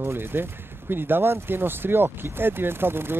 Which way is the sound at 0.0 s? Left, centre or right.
Right.